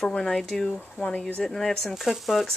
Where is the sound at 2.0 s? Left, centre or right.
Centre.